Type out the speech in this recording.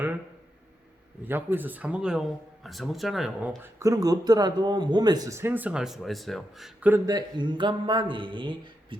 약국에서 사 먹어요? 안 사 먹잖아요. 그런 거 없더라도 몸에서 생성할 수가 있어요. 그런데 인간만이.